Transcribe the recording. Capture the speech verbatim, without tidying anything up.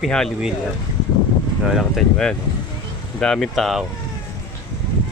Happy Halloween. Yan. Nakita nyo, ayan. Ang daming tao.